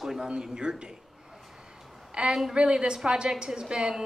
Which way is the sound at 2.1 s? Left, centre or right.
Right.